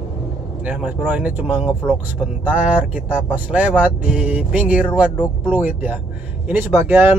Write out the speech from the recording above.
Ya Mas Bro, ini cuma ngevlog sebentar, kita pas lewat di pinggir Waduk Pluit ya. Ini sebagian